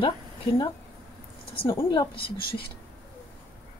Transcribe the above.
Oder, Kinder? Ist das eine unglaubliche Geschichte?